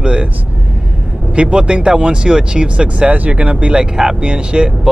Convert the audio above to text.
This. People think that once you achieve success, you're gonna be like happy and shit, but